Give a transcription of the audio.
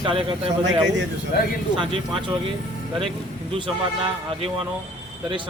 કાર્યકર્તાએ બધા આવું. સાંજે 5 વાગે દરેક હિન્દુ સમાજના આગેવાનો, દરેક.